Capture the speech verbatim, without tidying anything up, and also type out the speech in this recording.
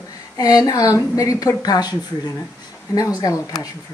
And um, maybe put passion fruit in it. And that one's got a little passion fruit.